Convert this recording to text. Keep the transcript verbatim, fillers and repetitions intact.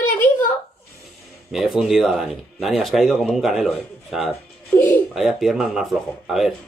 Sobrevivo. Me he fundido a Dani. Dani, has caído como un canelo, eh. O sea, vaya Spiderman más flojo. A ver.